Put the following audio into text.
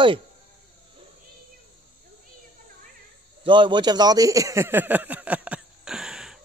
Rồi bố chém gió tí.